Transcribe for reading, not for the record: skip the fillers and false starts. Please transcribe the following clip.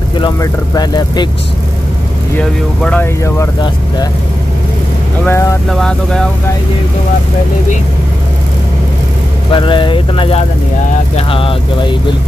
Kilometre पहले fix. ये view बड़ा ही ज़बरदस्त है। मैं मतलब आ तो गया हूँ गाइस एक दो बार पहले भी, पर इतना ज़्यादा नहीं आया कि हाँ कि भाई बिल्कुल।